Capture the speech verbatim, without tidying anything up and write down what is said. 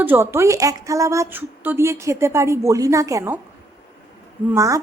যতই এক থালা ভাত শুক্তো দিয়ে খেতে পারি বলি না কেন, মা।